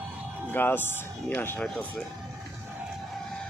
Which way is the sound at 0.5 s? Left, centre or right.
Left.